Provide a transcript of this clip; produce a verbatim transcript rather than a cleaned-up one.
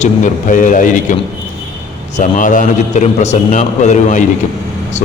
നിർഭയരായിരിക്കും. സമാധാനചിത്തരും പ്രസന്നവദനരുമായിരിക്കും.